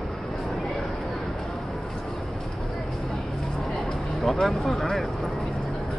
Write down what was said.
どのもそうじゃないですか。